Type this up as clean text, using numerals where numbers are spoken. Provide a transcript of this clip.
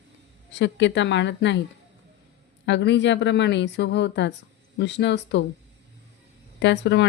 शक्यता मानत नाहीत. अग्नी ज्याप्रमाणे स्वभावतःच उष्ण असतो, त्याचप्रमाणे.